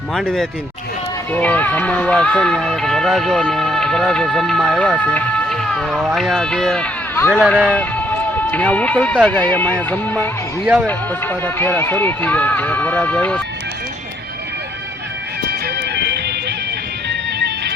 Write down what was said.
માંડવેથી. તો જમણવાર છે ને એક વરાજો ને વરાજો જમવા આવ્યા છે. તો અહીંયા જે વેલારે ત્યાં ઉકલતા જાય એમ અહીંયા જમવા વી આવે, પછી પાછા ફેરા શરૂ થઈ જાય. તો એક વરાજો આવ્યો.